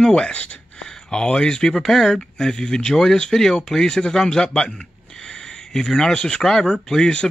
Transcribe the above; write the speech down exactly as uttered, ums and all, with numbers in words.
The West. Always be prepared, and if you've enjoyed this video, please hit the thumbs up button. If you're not a subscriber, please subscribe.